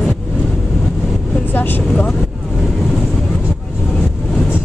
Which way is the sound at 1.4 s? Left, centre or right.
Left.